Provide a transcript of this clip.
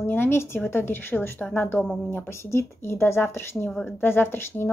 Не на месте, и в итоге решила, что она дома у меня посидит и до завтрашней.